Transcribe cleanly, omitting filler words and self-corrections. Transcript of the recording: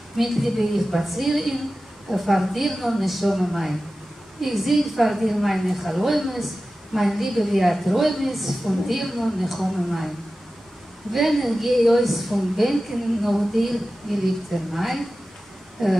מיט ליבע איך באציר אים, פאר דיר נאר נשמה מיין. איך זינג פאר דיר מיינע חלומות, מיין ליבע ווי א טרוים איז, פון דיר נאר נחמה מיין. ווען איך גיי אויס פון בענקען נאך דיר, געליבטער מיין.